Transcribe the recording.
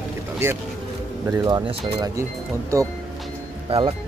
Kita lihat dari luarnya sekali lagi. Untuk pelek.